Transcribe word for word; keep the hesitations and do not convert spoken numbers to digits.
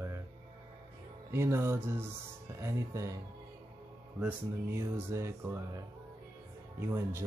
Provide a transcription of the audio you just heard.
You know, just anything. Listen to music, or you enjoy.